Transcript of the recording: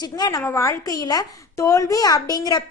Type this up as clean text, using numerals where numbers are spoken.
நம்ம வாழ்க்கையில தோல்வி அப்படிங்கிற